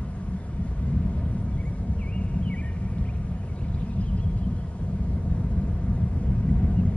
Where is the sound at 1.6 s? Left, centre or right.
Left.